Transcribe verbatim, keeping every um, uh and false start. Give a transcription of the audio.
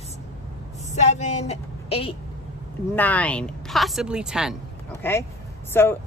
Seven, eight, nine, possibly ten, okay? So